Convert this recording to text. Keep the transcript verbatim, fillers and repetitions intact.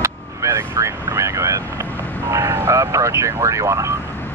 Medic three from command, go ahead. Uh, approaching, where do you want us?